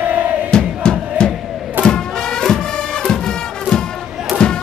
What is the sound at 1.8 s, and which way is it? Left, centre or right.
Music, centre.